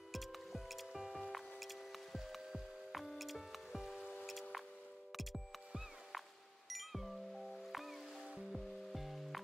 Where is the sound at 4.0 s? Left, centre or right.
Left.